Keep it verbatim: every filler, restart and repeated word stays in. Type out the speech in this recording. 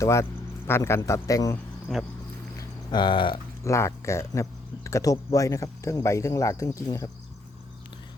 แต่ว่าผ่านการตัดแต่งนะครับ เอ่อรากก็นะครับกระทบไว้นะครับทั้งใบทั้งรากทั้งกิ่งนะครับ